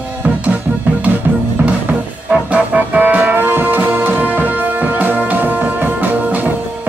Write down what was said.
(no speech)